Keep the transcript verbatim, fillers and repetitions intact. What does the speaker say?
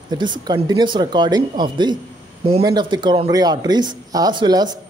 That is continuous recording of the movement of the coronary arteries as well as